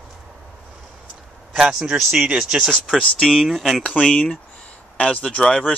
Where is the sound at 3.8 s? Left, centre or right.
Centre.